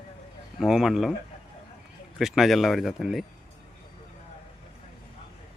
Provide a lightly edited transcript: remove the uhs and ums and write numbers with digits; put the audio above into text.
మోవ మండలం, కృష్ణా జిల్లా వారి జత అండి.